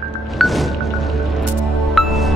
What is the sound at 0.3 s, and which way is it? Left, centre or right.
Music, centre.